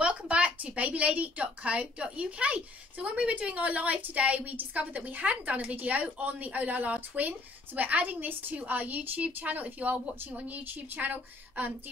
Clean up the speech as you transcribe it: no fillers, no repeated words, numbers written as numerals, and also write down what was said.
Welcome back to babylady.co.uk. So when we were doing our live today, we discovered that we hadn't done a video on the Olala Twin. So we're adding this to our YouTube channel. If you are watching on YouTube channel, do